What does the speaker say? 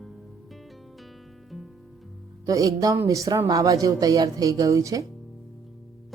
તો એકદમ મિશ્રણ માવા જેવું તૈયાર થઈ ગયું છે.